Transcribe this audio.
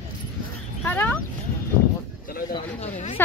Hello.